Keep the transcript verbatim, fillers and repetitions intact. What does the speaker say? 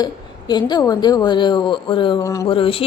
எந்த வந்து ஒரு ஒரு ஒரு விஷயம்.